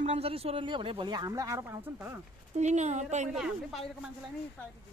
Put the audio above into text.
रामचारी स्वर लियो भने भोलि हामीलाई आरोप आउँछ नि त। लिन पाइँदैन। हामीले बाहिरको मान्छेलाई नै प्रायोरिटी।